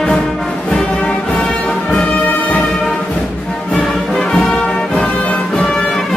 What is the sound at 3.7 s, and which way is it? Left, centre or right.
Music, centre.